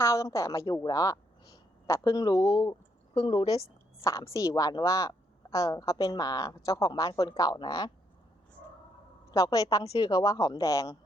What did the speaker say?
าวตั้งแต่มาอยู่แล้วอะ แต่เพิ่งรู้ได้3-4 วันว่า เออเขาเป็นหมาเจ้าของบ้านคนเก่านะ เราก็เลยตั้งชื่อเขาว่าหอมแดง